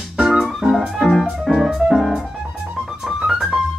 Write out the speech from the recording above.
(no speech)